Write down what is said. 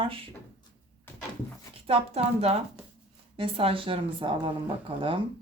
Kitaptan da mesajlarımızı alalım bakalım.